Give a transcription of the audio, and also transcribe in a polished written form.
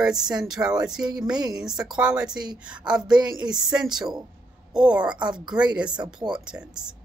Centrality means the quality of being essential or of greatest importance.